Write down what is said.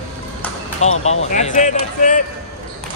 帮我帮我。 That's it, that's it.